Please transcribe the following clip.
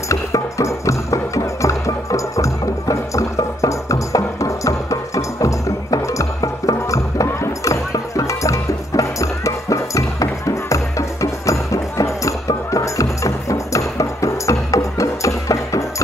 (no speech)